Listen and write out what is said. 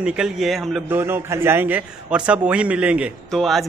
निकल गए, हम लोग दोनों खाली जाएंगे और सब वहीं मिलेंगे। तो आज।